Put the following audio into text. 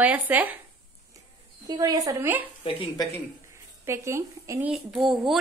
হৈ আছে। কি কৰি আছা তুমি? Packing, packing. Packing. এনেই বহুত।